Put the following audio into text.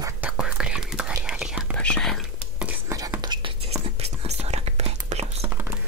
Вот такой кремик L'Oreal я обожаю. Несмотря на то, что здесь написано 45+.